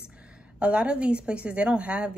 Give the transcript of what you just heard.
A lot of these places, they don't have